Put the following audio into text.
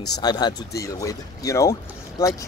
I've had to deal with, you know? Like,